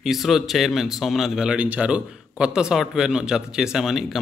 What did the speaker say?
ISRO chairman Somnath వెల్లడించారు. కొత్త సాఫ్ట్వేర్ను జత చేశామని.